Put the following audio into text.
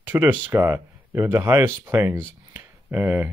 to the sky, even the highest planes.